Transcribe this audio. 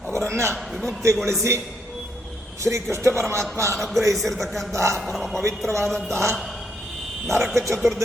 ಅವರನ್ನು ವಿಮುಕ್ತಿಗೊಳಿಸಿ ಶ್ರೀಕೃಷ್ಣ ಪರಮಾತ್ಮ ಅನುಗ್ರಹಿಸಿರ್ತಕ್ಕಂತಹ ಪರಮ ಪವಿತ್ರವಾದಂತಹ ನರಕ ಚತುರ್ದಶಿ.